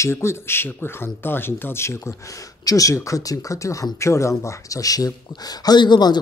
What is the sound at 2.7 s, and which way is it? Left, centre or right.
Speech, left.